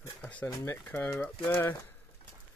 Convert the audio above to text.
Asen and Mitko up there.